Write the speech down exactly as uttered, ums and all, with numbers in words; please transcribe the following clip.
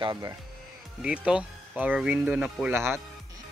Cover. Dito, power window na po lahat.